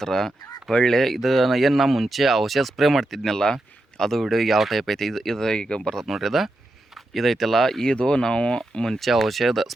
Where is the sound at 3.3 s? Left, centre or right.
Left.